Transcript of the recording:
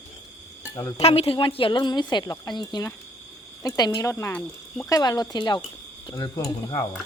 ถ้าไม่ถึงวันเกี่ยวรถมันไม่เสร็จหรอกอันจริงๆนะ ตั้งแต่มีรถมานี่ไม่เคยว่ารถที่แล้ว อะไรพ่วงขนข้าวเหรอ?